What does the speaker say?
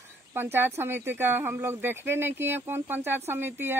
पंचायत समिति का हम लोग देखबे नहीं किए कौन पंचायत समिति है।